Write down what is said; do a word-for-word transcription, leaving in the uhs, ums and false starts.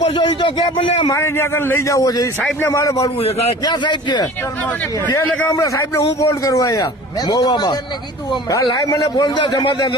છો એ તો કે મને મારે ત્યાં આગળ લઈ જવો છે. એ સાહેબને મારે મળવું છે. તારે ક્યાં સાહેબ છે કે ને કે હમણાં સાહેબને હું ફોન કરું અહીંયા મોવામાં. હા, લાય મને ફોન દે જમાદાર.